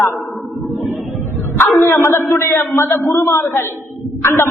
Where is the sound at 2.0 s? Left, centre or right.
Left.